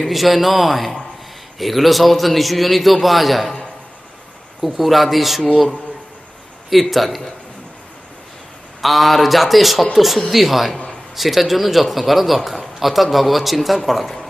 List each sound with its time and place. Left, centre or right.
0.0 s a man's voice: centre
4.6 s a man's voice: centre
6.7 s a man's voice: centre
8.8 s a man's voice: centre